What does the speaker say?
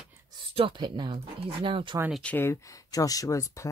Stop it now. He's now trying to chew Joshua's plate.